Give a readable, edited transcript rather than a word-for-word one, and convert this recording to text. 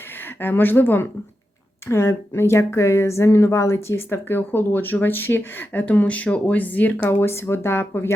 Можливо, як замінували ті ставки охолоджувачі, тому що ось зірка, ось вода пов'язана.